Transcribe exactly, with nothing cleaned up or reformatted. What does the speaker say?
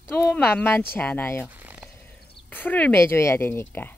또 만만치 않아요. 풀을 매줘야 되니까.